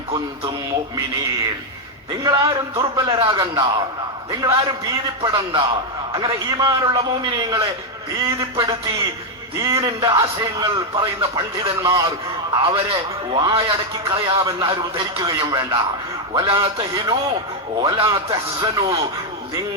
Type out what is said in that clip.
കുന്തും മുഅ്മിനീൻ. നിങ്ങളാരും ദുർബലരാകണ്ട, നിങ്ങളാരും ഭീതിപ്പെടണ്ട. അങ്ങനെ ഈമാനുള്ള മുഅ്മിനീങ്ങളെ ഭീതിപ്പെടുത്തി ദീനിന്റെ ആശയങ്ങൾ പറയുന്ന പണ്ഡിതന്മാർ അവരെ വായടക്കി കളയാമെന്നാരും ധരിക്കുകയും വേണ്ട. വലാ തഹിനു വലാ തഹ്സനു.